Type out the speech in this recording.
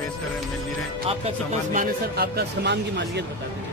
Face कर रहे हैं, मिल नहीं रहे। आपका कितना सामान है सर? आपका सामान की मालियत बता दीजिए।